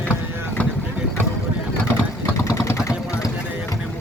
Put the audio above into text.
અને પેકેટના લોકોને આજે પણ અત્યારે એકને.